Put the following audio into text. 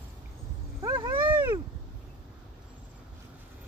Woohoo!